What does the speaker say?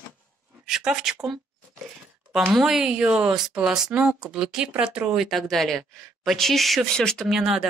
шкафчику. Помою ее, сполосну, каблуки протру и так далее. Почищу все, что мне надо.